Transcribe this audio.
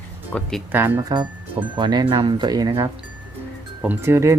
กดติดตามนะครับ ผมขอแนะนำตัวเองนะครับ ผมชื่อเล่น